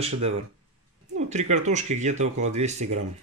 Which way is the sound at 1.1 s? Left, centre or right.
Centre.